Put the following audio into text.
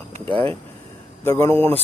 Okay? They're going to want to